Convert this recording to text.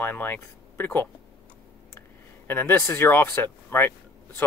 Line length. Pretty cool. And then this is your offset, right? So